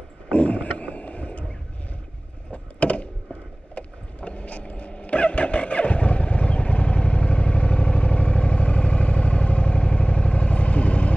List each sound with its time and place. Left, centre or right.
0.3 s vehicle: left
2.5 s a sound: left
3.7 s vehicle: left